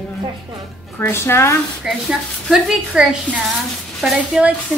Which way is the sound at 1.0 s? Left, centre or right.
Left.